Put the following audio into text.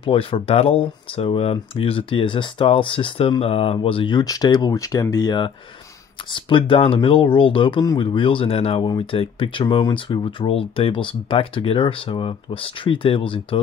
Deployed for battle. So we use the TSS style system. It was a huge table which can be split down the middle, rolled open with wheels, and then when we take picture moments, we would roll the tables back together. So it was three tables in total.